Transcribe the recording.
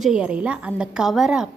பூஜை அறையில் அந்த கவரை.